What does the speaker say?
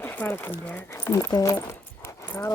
Henteu.